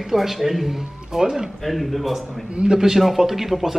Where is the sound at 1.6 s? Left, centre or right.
Centre.